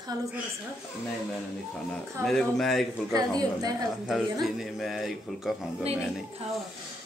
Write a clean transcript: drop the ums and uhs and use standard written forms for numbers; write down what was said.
खा लो थोड़ा सा। नहीं, मैंने नहीं खाना। मेरे को, मैं एक फुल्का खाऊंगा। मैं हेल्थी नहीं, मैं एक फुल्का खाऊंगा। मैं नहीं खाओ।